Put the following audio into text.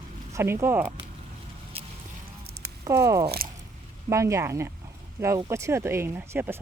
คราวนี้ก็บางอย่างเนี่ย เราก็เชื่อตัวเองนะเชื่อประส